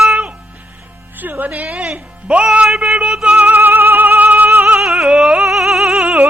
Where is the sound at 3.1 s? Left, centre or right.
Right.